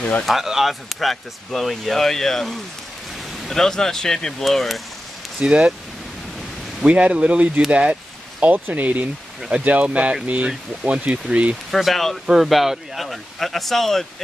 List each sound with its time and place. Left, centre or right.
0.2 s speech: centre
5.4 s speech: centre
6.9 s speech: right
7.7 s a sound: right
8.5 s speech: right
10.5 s speech: centre
11.7 s speech: centre